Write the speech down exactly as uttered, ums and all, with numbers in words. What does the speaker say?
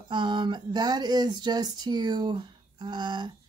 Um, that is just to uh,